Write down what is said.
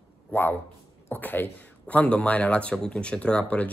Wow, ok. Quando mai la Lazio ha avuto un centrocampo del